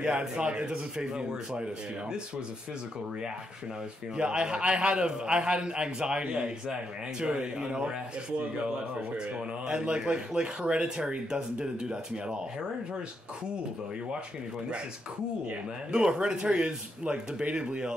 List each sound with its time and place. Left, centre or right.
0.0 s a man's voice: right
4.2 s a man's voice: right
9.7 s a man's voice: right
15.9 s a man's voice: right